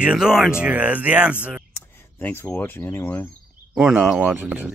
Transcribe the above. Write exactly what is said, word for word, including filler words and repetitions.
Agent Orange here has the answer. Thanks for watching anyway. Or not watching.